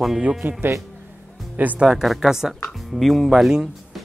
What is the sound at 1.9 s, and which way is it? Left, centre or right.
Speech, centre.